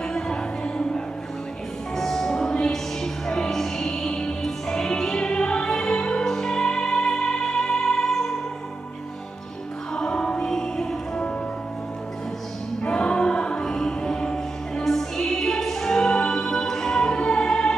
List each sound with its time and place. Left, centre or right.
0.0 s music: centre
9.9 s music: centre
10.5 s music: centre
12.8 s music: centre